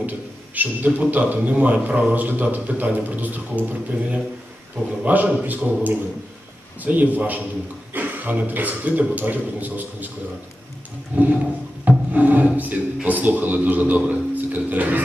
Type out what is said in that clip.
Що депутати не мають права розглядати питання про дострокове припинення повноважень міського голови, це є ваша думка, а не 30 депутатів Кузнєцовської міської ради. Всі послухали дуже добре секретаря.